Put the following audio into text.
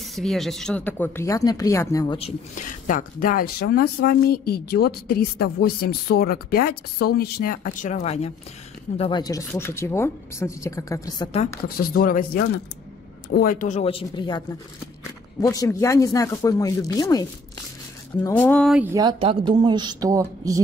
Свежесть, что-то такое приятное-приятное очень. Так, дальше у нас с вами идет 308-45 «Солнечное очарование». Ну, давайте же слушать его. Посмотрите, какая красота, как все здорово сделано. Ой, тоже очень приятно. В общем, я не знаю, какой мой любимый, но я так думаю, что